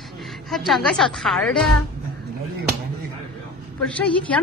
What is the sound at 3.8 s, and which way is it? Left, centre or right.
Speech, centre.